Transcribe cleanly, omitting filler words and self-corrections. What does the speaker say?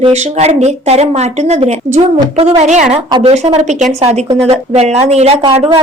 Ration കാർഡിന്റെ തരം മാറ്റുന്നതിന് ജൂൺ 30 വരെയാണ് അപേക്ഷ സമർപ്പിക്കാൻ സാധിക്കുന്നത്. വെള്ള, നീല കാർഡുകാർ.